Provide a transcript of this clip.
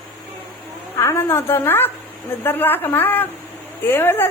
ఆనందంతోనా, నిద్ర లేకనా, ఏమి?